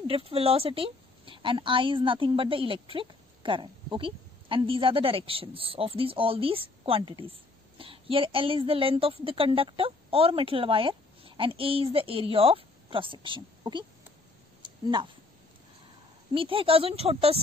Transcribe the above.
Drift velocity, and I is nothing but the electric current. Okay, and these are the directions of all these quantities. Here L is the length of the conductor or metal wire and A is the area of cross section. Okay, now मी इथे एक अजून छोटंसं.